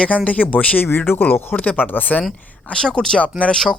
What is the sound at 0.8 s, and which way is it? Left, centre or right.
Speech, left.